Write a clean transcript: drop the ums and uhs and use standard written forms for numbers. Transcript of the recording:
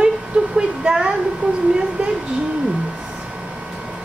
Muito cuidado com os meus dedinhos.